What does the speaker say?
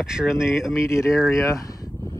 In the immediate area.